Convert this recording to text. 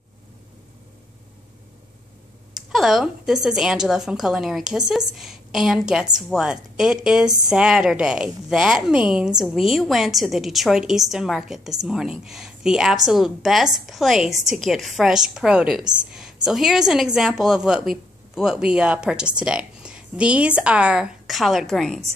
Hello, this is Angela from Culinary Kisses, and guess what? It is Saturday. That means we went to the Detroit Eastern Market this morning, the absolute best place to get fresh produce. So here's an example of what we purchased today. These are collard greens.